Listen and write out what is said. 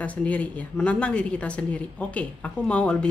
Sendiri ya, menantang diri kita sendiri. Oke, aku mau lebih.